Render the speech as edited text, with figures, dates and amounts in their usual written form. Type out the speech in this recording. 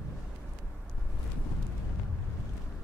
(no speech)